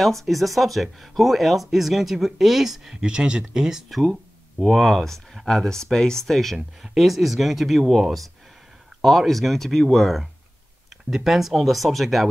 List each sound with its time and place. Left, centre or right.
0.0 s speech: centre
3.0 s speech: centre
3.9 s speech: centre
11.1 s speech: centre